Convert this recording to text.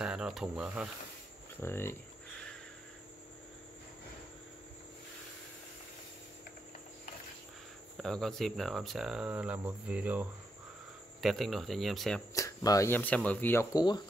Nó thùng nó ha. Đấy. Có dịp nào em sẽ làm một video test tiếng nổ cho anh em xem. Mời anh em xem ở video cũ.